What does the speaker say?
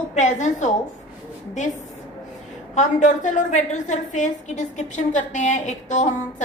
Presence of this, हम dorsal और ventral surface की डिस्क्रिप्शन करते हैं। एक तो हम।